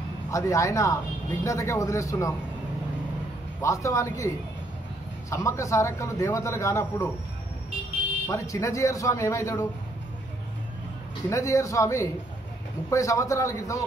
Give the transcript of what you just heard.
అది ఆయన విఘ్నతకే వదిలేస్తున్నాం. వాస్తవానికి సమ్మక్క సారక్కలు దేవతలు కానప్పుడు మరి చిన్నజీయర్ స్వామి ఏమవుతాడు? చిన్నజీయర్ స్వామి 30 సంవత్సరాల క్రితం.